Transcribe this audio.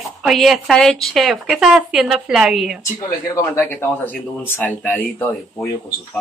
Oye, está de chef. ¿Qué estás haciendo, Flavio? Chicos, les quiero comentar que estamos haciendo un saltadito de pollo con sus papas.